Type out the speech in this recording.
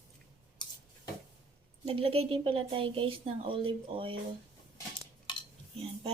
Naglagay din pala tayo guys ng olive oil. Yan.